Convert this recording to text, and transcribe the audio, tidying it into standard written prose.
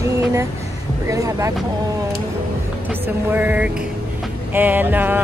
We're gonna head back home, do some work, and.